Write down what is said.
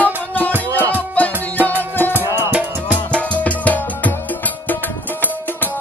منانیاں پیندیاں نیں۔